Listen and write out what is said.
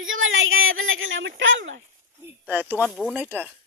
তাই তোমার বোন এটা?